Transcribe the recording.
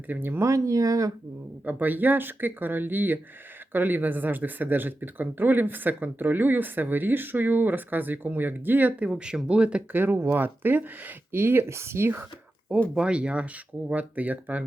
Внимания, обаяшки, королі. Королі в нас завжди все держать під контролем, все контролюю, все вирішую, розказую, кому як діяти. В общем, будете керувати і всіх обаяшкувати, як правильно.